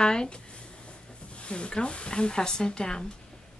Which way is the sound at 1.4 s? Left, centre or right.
Left.